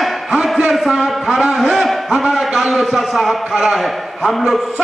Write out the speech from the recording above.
हजर साहब खड़ा है, हमारा गार्लोसा साहब खड़ा है, हम लोग।